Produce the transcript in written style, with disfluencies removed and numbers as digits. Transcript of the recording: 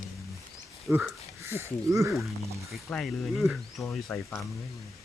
โอ้โหนี่ใกล้ๆเลยนี่โจรใส่ฝ่ามือให้ดูเลย